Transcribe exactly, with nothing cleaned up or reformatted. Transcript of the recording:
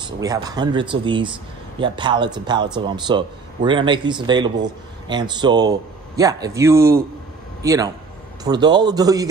We have hundreds of these. We have pallets and pallets of them. So we're gonna make these available. And so, yeah, if you, you know, for all of you